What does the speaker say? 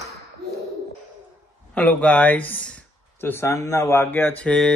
Hello guys, તો સાંજના વાગ્યા છે.